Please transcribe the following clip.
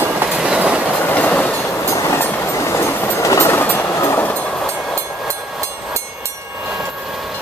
(no speech)